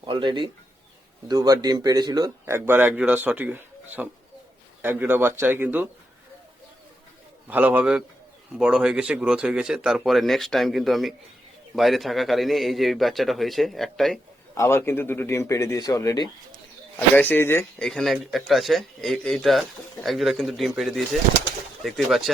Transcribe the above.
Already দুবার ডিম পেড়েছিল, একবার এক জোড়া সঠিক এক জোড়া বাচ্চাই কিন্তু ভালোভাবে বড় হয়ে গেছে, গ্রোথ হয়ে গেছে। তারপরে নেক্সট টাইম কিন্তু আমি বাইরে থাকাকালীনই এই যে এই বাচ্চাটা হয়েছে একটাই, আবার কিন্তু দুটো ডিম পেড়ে দিয়েছে অলরেডি। আর গাইস এই যে এখানে একটা আছে, এইটা এক জোড়া কিন্তু ডিম পেড়ে দিয়েছে, দেখতেই পাচ্ছেন।